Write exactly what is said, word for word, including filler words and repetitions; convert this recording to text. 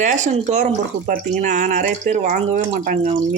Ration துவரம் பருப்பு பார்த்தீங்கன்னா நிறைய பேர் வாங்கவே மாட்டாங்க. உண்மையாக.